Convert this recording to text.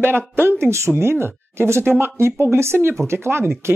Libera tanta insulina que você tem uma hipoglicemia, porque, claro, ele queima.